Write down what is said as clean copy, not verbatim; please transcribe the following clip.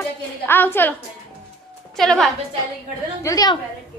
आओ चलो चलो बाहर जल्दी आओ।